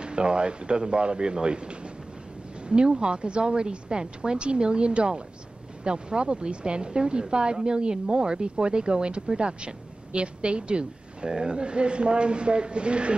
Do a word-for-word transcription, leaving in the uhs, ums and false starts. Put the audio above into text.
No, I, it doesn't bother me in the least. Newhawk has already spent twenty million dollars. They'll probably spend thirty-five million dollars more before they go into production, if they do. And When does this mine start producing?